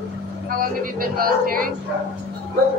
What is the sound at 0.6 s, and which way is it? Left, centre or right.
Speech, right.